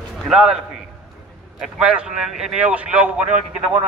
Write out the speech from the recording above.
Συνάδελφοι, εκ μέρους του Ενιαίου Συλλόγου Γονέων και Κηδεμόνων.